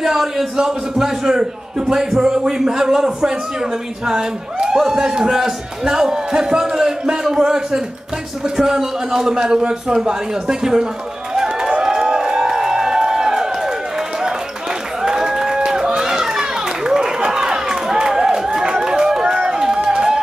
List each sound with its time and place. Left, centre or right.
0.0 s a man's voice: centre
11.3 s run: centre
11.7 s crowd: centre
15.0 s run: centre